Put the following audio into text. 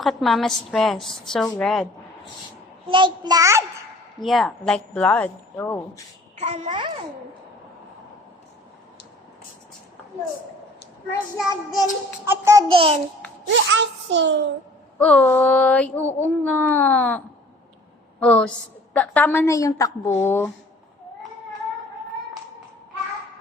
At Mama's dress. So red. Like blood? Yeah, like blood. Oh. Come on. Look. My blood din. Ito din. We are sing. Oy, oo nga. Oh, tama na yung takbo.